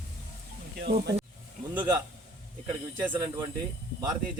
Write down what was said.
ముందుగా ఇక్కడికి విచ్చేసినటువంటి భారతీయ.